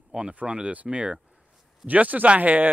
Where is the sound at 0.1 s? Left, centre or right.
Right.